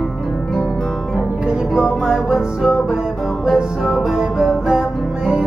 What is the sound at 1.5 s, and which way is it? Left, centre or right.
Music, centre.